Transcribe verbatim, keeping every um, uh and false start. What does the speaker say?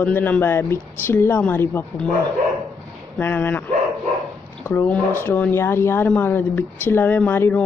வந்து நம்ம பிக் சில்லா மாறி பார்ப்போமா? வேணாம் வேணாம். குரோமோ ஸ்டோன் யார் யார் மாறுறது? பிக் சில்லாவே மாறிடுவோம்.